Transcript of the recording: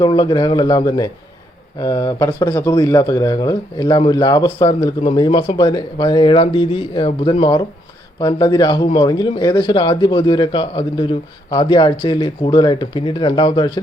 ഉള്ള ഗ്രഹങ്ങളെല്ലാം തന്നെ പരസ്പര ശത്രുത ഇല്ലാത്ത ഗ്രഹങ്ങൾ എല്ലാം ഒരു ലാഭസ്ഥാനം നിൽക്കുന്ന മെയ് മാസം 17-ാം തീയതി ബുധൻ മാറും, 18-ാം തീയതി രാഹു മാറും. എങ്കിലും ഏകദേശം ഒരു ആദ്യ പകുതി വരെയൊക്കെ അതിന്റെ ഒരു ആദ്യ ആഴ്ചയിൽ കൂടുതലായിട്ടും പിന്നീട് രണ്ടാമത്തെ ആഴ്ചയിൽ.